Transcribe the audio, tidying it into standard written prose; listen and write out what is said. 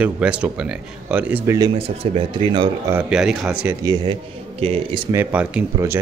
Waste open है। और इस बिल्डिंग में सबसे बेहतरीन और प्यारी खासियत ये है कि इसमें पार्किंग प्रोजेक्ट।